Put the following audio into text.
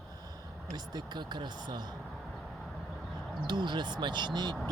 Ось така краса. Дуже смачний.